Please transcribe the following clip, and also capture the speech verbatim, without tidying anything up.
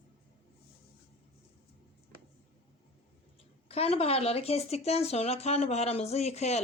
Karnabaharları kestikten sonra karnabaharımızı yıkayalım.